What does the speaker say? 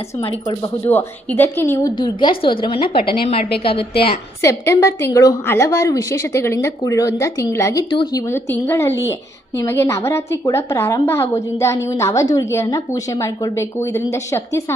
ಮಾಡಿಕೊಳ್ಬಹುದು. ಇದಕ್ಕೆ ನೀವು ದುರ್ಗಾ ಸ್ತೋತ್ರವನ್ನು ಪಠನೆ ಮಾಡಬೇಕಾಗುತ್ತೆ. ಸೆಪ್ಟೆಂಬರ್ ತಿಂಗಳು ಹಲವಾರು ವಿಶೇಷತೆಗಳಿಂದ ಕೂಡಿರುವಂಥ ತಿಂಗಳಾಗಿದ್ದು, ಈ ಒಂದು ತಿಂಗಳಲ್ಲಿ ನಿಮಗೆ ನವರಾತ್ರಿ ಕೂಡ ಪ್ರಾರಂಭ ಆಗೋದ್ರಿಂದ ನೀವು ನವದುರ್ಗೆಯರನ್ನ ಪೂಜೆ ಮಾಡಿಕೊಳ್ಬೇಕು. ಇದರಿಂದ ಶಕ್ತಿ.